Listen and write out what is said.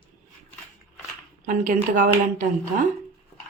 మనకి ఎంత కావాలంటే అంత.